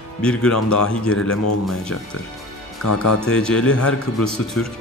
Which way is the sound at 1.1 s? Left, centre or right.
Left.